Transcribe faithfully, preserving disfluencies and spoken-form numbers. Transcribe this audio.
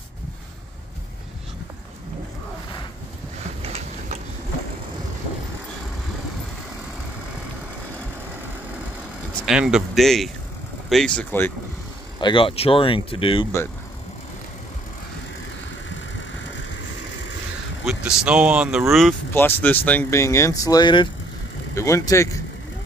It's end of day, basically. I got choring to do, but with the snow on the roof, plus this thing being insulated, it wouldn't take.